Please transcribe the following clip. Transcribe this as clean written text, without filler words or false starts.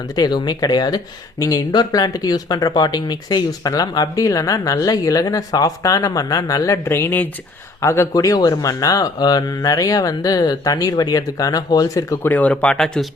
வந்துட்டு எதுவுமே கிடையாது. நீங்கள் இன்டோர் பிளான்ட்டுக்கு யூஸ் பண்ணுற பாட்டிங் மிக்ஸே யூஸ் பண்ணலாம். அப்படி இல்லைனா நல்ல இலகுன சாஃப்டான மண்ணாக, நல்ல ட்ரைனேஜ் ஆகக்கூடிய ஒரு மண்ணாக, நிறையா வந்து தண்ணீர் வடிகிறதுக்கான ஹோல்ஸ் இருக்கக்கூடிய ஒரு பாட்டாக சூஸ்.